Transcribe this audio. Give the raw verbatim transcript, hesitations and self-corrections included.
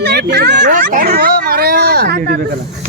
ಹಿಡಿಬೇಕಲ್ಲ.